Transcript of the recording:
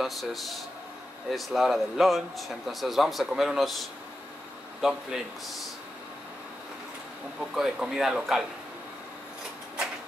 Entonces es la hora del lunch, entonces vamos a comer unos dumplings, un poco de comida local.